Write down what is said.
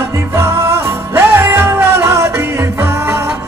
Latifah, Leang Latifah.